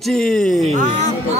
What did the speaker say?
Chi.